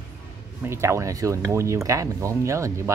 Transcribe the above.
Mấy cái chậu này hồi xưa mình mua nhiêu cái mình cũng không nhớ, hình như.